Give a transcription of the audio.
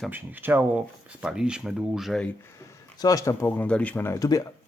Nam się nie chciało, spaliśmy dłużej, coś tam pooglądaliśmy na YouTubie.